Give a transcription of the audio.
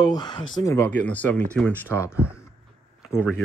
So I was thinking about getting the 72-inch top over here.